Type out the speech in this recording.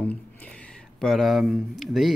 But